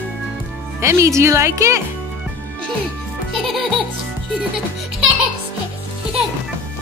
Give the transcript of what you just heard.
Emmy, do you like it?